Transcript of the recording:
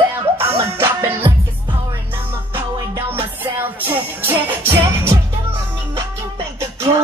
I'ma drop it like it's pouring. I'ma pour it on myself. Check, check, check, check the money making bank account.